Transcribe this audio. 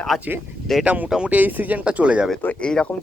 আছে, তো এটা মোটামুটি এই সিজনটা চলে যাবে। তো এইরকম।